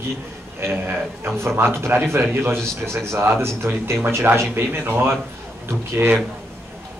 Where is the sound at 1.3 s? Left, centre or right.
Right.